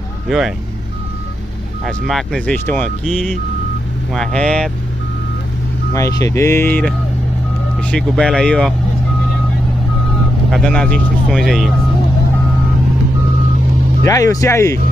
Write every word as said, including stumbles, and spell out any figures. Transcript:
Viu, é? As máquinas estão aqui. Uma reta, uma enchedeira. O Chico Belo aí, ó. Tá dando as instruções aí. Jailson, e aí?